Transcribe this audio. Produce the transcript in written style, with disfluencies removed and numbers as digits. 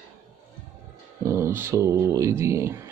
So ఇది.